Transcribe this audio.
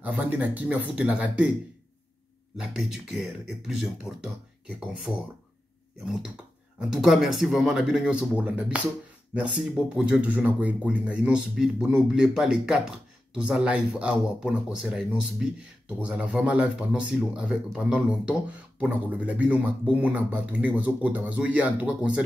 Avandi na kimia, afutelaka te. La paix du cœur est plus important que confort ya motuka. En tout cas, merci vraiment na bino nyonso bolanda biso. Merci, bocontinue toujours na kolinga Innoss'B. N'oubliez pas les 4, toza live awa mpona concert ya Innoss'B. Tokozala vraiment live pendant longtemps mpona kolobela bino, bomona bato ndenge bazokota, bazoya. En tout cas, concert.